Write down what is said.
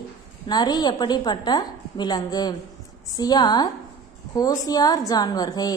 நரி எப்படிப்பட்ட விலங்கு? சியார் ஹோசியார் ஜான்வர்கை.